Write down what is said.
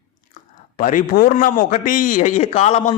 పరిపూర్ణమొకటి ఏ కాలమందు.